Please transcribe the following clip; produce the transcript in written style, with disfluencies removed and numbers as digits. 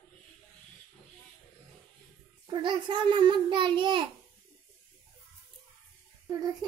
थोड़ा सा नमक डालिए। थोड़ा सा।